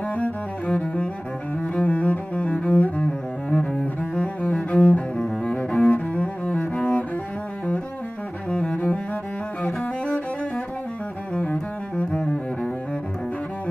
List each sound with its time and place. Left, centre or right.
0.7 s cello: centre
5.9 s cello: left
8.5 s cello: centre
9.6 s cello: centre
11.5 s double bass: centre